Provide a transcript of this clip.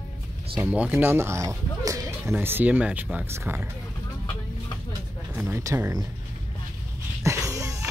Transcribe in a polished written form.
So I'm walking down the aisle and I see a Matchbox car. And I turn.